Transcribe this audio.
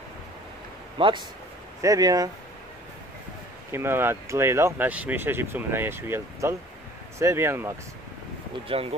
ماكس c'est bien. كيما مع الضليله مع الشميشه جبتهم هنايا شوية للظل. C'est bien ماكس وجانغو.